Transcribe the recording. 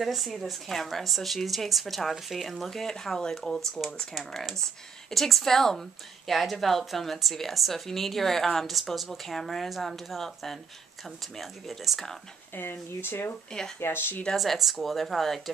Gotta see this camera. So she takes photography, and look at how like old school this camera is. It takes film. Yeah, I develop film at CVS. So if you need your disposable cameras developed, then come to me. I'll give you a discount. And you too? Yeah. Yeah, she does it at school. They're probably like